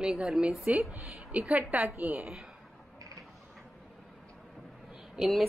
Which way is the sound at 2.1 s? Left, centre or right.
Centre.